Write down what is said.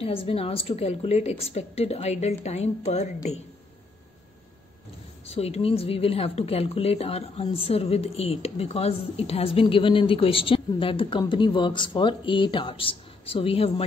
Has been asked to calculate expected idle time per day. So it means we will have to calculate our answer with 8, because it has been given in the question that the company works for 8 hours. So we have